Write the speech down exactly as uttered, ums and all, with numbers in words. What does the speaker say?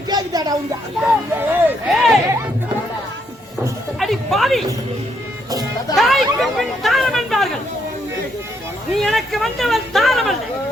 கேக்குதாடா உங்க? ஏய்! அடி பாவி, தாய்க்கு பின் தாரம் என்பார்கள். நீ எனக்கு வந்தவள் தாரம் அல்ல.